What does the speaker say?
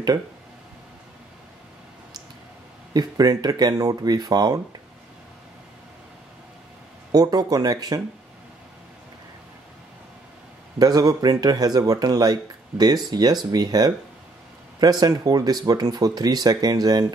If printer cannot be found, auto connection. Does our printer has a button like this? Yes, we have. Press and hold this button for 3 seconds and